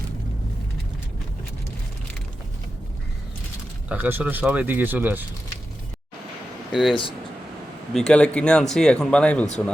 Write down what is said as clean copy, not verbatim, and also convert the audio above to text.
ঢাকা শহরে সব এদিকে চলে আসে। বিকালে কিনে আনছি, এখন বানাই ফেলছো না?